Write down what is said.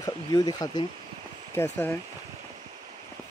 View दिखाते हैं कैसा है।